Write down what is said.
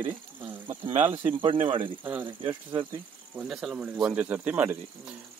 ಮತ್ತೆ ಮ್ಯಾಲ ಸಿಂಪಡಣೆ ಮಾಡಿರಿ. ಎಷ್ಟು ಸರ್ತಿ? ಒಂದೇ ಸಲ ಮಾಡಿದ್ವಿ. ಒಂದೇ ಸರ್ತಿ ಮಾಡಿರಿ.